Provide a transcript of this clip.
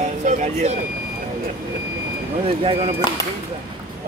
La galleta. No, this guy gonna bring pizza.